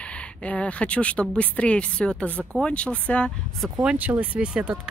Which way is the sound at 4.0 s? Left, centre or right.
Right.